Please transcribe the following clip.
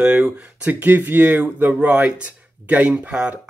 To give you the right gamepad